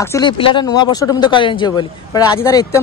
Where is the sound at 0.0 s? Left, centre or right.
Centre.